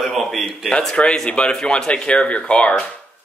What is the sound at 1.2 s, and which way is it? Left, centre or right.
Speech, centre.